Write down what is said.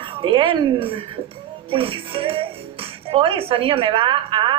Bien. Uy. Hoy el sonido me va a